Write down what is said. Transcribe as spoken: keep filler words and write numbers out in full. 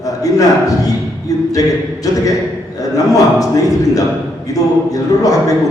ಆ, ಇನ್ನ ಈ ಈ ಜೊತೆಗೆ ಜೊತೆಗೆ ಆ, ನಮ್ಮ ಸ್ನೇಹಿತರಿಂದ ಇದು ಎಲ್ಲರಲ್ಲೂ ಆಗಬೇಕು.